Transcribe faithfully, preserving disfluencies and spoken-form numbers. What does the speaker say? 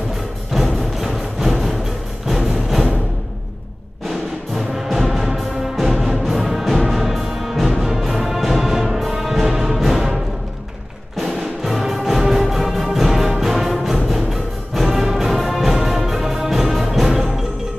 (no speech)